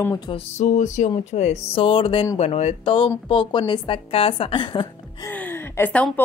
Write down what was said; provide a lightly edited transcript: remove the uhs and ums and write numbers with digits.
Mucho sucio, mucho desorden, bueno, de todo un poco en esta casa. Está un poco